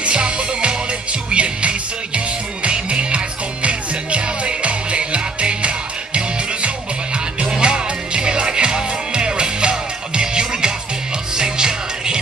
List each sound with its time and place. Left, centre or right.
0.0 s music: right